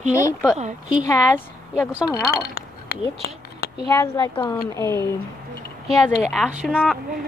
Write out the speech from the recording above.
Me, but he has, yeah, go somewhere else, bitch. He has like he has a astronaut.